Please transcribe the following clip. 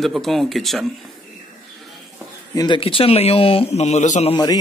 இந்த பக்கம் கிச்சன். இந்த கிச்சன்லையும் நம்ம முதல்ல சொன்ன மாதிரி.